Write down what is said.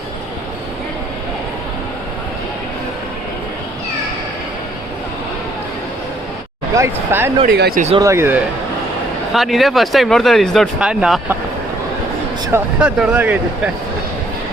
Guys, fan ನೋಡಿ guys, ಎಷ್ಟು ದೊಡ್ಡದಾಗಿದೆ. ನಾನು ಇದೇ ಫಸ್ಟ್ ಟೈಮ್ ನೋಡ್ತಾ ಇದ್ದೀನಿ ಇಷ್ಟು ದೊಡ್ಡ ಫ್ಯಾನ್ನ. ಸಖತ್ ದೊಡ್ಡದಾಗೈತೆ.